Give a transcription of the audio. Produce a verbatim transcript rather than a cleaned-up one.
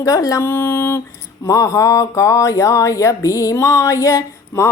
மகாகாயாய பீமாய.